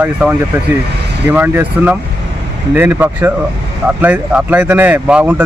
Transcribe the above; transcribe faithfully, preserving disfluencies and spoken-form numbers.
కొనసాగిస్తామని చెప్పేసి డిమాండ్ చేస్తున్నాం. లేని పక్ష అట్లయి అట్లయితేనే బాగుంటుంది.